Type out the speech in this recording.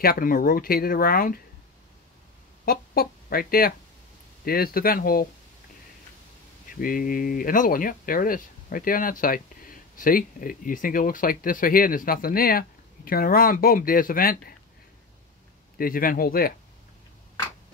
Cap, and I'm going to rotate it around. Up, up, right there. There's the vent hole. Should be another one. Yep, there it is. Right there on that side. See, you think it looks like this right here and there's nothing there. You turn around, boom, there's a vent. There's your vent hole there.